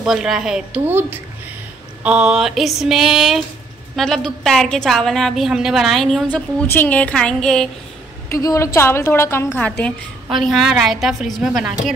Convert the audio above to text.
उबल रहा है दूध और इसमें मतलब दोपहर के चावल हैं, अभी हमने बनाए नहीं, उनसे पूछेंगे खाएंगे क्योंकि वो लोग चावल थोड़ा कम खाते हैं। और यहाँ रायता फ्रिज में बना के।